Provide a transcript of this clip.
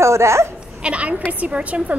Dakota. And I'm Christy Burcham from